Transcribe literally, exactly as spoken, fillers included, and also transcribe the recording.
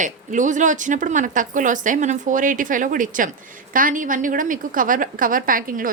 లూజ్లో వచ్చినప్పుడు మనకు తక్కువలో వస్తాయి. మనం ఫోర్ ఎయిటీ ఫైవ్లో కూడా ఇచ్చాం. కానీ ఇవన్నీ కూడా మీకు కవర్ కవర్ ప్యాకింగ్లో.